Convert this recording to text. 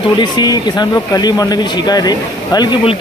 थोड़ी सी किसान भाइयों कली मरने की शिकायत है, हल्की फुल्की।